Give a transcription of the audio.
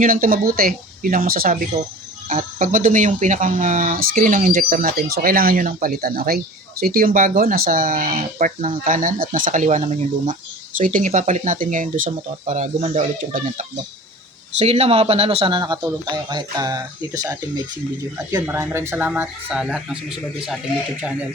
Nyo lang ito mabuti, yun lang masasabi ko. At pag madumi yung pinakang screen ng injector natin, so kailangan nyo nang palitan, okay? So ito yung bago, nasa part ng kanan at nasa kaliwa naman yung luma. So ito yung ipapalit natin ngayon doon sa motor para gumanda ulit yung kanyang takbo. So yun lang mga panalo, sana nakatulong tayo kahit dito sa ating maiksing video. At yun, maraming maraming salamat sa lahat ng sumusubaybay sa ating YouTube channel.